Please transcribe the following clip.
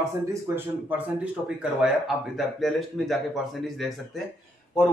Percentage question, percentage topic करवाया, आप इधर प्लेलिस्ट में जाके परसेंटेज देख सकते हैं। और।